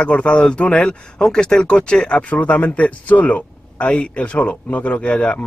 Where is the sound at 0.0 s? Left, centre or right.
Left.